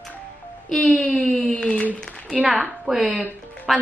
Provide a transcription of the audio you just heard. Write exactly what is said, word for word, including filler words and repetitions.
Y, y nada, pues.